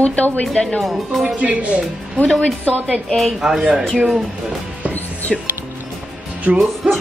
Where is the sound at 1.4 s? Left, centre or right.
Right.